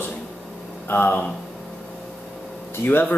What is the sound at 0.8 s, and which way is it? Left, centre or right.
Speech, left.